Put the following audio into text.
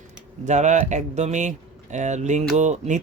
যারা একদমই লিঙ্গ।